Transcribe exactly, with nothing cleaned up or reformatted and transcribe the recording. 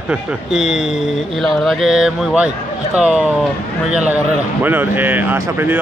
Y, y la verdad que es muy guay, ha estado muy bien la carrera. Bueno, eh, has aprendido.